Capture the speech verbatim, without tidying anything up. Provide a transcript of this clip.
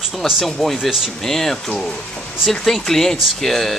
Costuma ser um bom investimento? Se ele tem clientes que é,